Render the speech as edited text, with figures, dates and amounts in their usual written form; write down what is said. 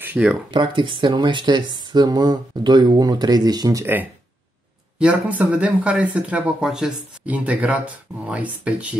Și eu. Practic se numește SM2135E. Iar acum să vedem care este treaba cu acest integrat mai special.